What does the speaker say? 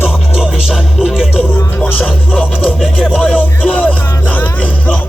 রক্ত বিষাদ বুকে তরুণ মশাল, রক্ত মেখে ভয়ঙ্কর লাল বিপ্লব।